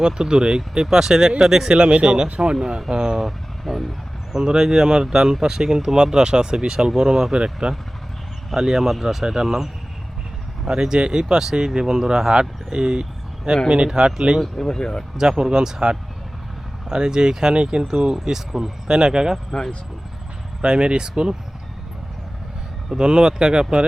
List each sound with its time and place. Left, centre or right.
0.0 s speech: right
3.2 s speech: centre
4.3 s speech: centre
7.3 s speech: right
8.5 s speech: centre
10.7 s speech: right
14.4 s speech: centre
14.8 s speech: centre
15.2 s speech: right
18.1 s speech: centre
19.5 s speech: centre
20.7 s speech: right
23.0 s speech: right